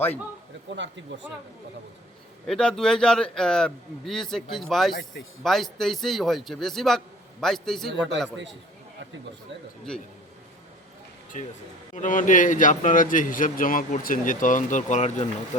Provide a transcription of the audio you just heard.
হয়নি। এটা কোন আর্থিক বর্ষে কথা বলছেন? এটা 2020, 21, 22, 22-23-এই হয়েছে, বেশিরভাগ 22-23-এই ঘোটালা করেছে। আর্থিক বর্ষ, তাই তো? জি। ঠিক আছে। মোটামুটি এই যে আপনারা যে হিসাব জমা করছেন যে তদন্ত করার জন্য, তা